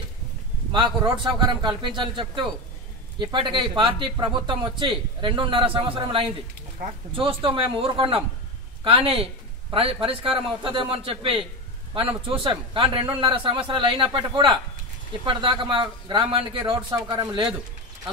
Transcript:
మాకు రోడ్డు సౌకర్యం కల్పించాలని చెప్తూ ఇప్పటికే ఈ పార్టీ ప్రభుత్వం వచ్చి 2.5 సంవత్సరములు అయింది. చూస్తూ మేము ఊరుకున్నాం. కానీ పరిష్కారం అవుతుందేమో అని చెప్పి మనం చూసాం. కానీ 2.5 సంవత్సరాలు అయినప్పటికీ కూడా ఇప్పటిదాకా మా గ్రామానికి రోడ్డు సౌకర్యం లేదు.